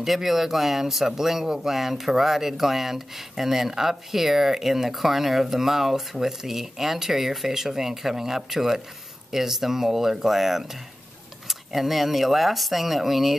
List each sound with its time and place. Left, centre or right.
0.0 s speech: centre